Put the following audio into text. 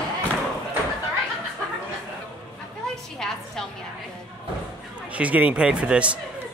I feel like she has to tell me I'm good. She's getting paid for this.